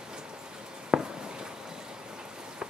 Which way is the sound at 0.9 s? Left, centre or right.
Centre.